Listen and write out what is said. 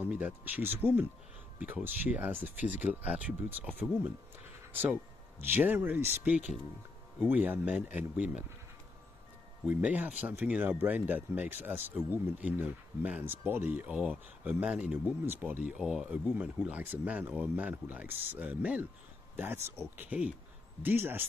Me that she's a woman because she has the physical attributes of a woman. So, generally speaking, we are men and women. We may have something in our brain that makes us a woman in a man's body, or a man in a woman's body, or a woman who likes a man, or a man who likes men. That's okay. These are